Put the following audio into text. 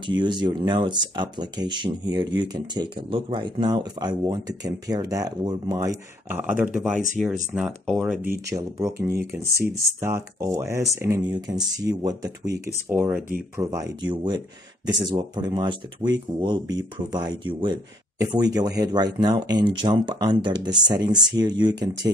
To use your notes application here, you can take a look right now. If I want to compare that with my other device here is not already jailbroken, you can see the stock OS, and then you can see what the tweak is already provide you with. This is what pretty much the tweak will be provide you with. If we go ahead right now and jump under the settings here, you can take